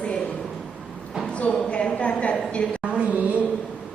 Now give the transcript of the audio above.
ส่งแผนการจัดกิจกรรมนี้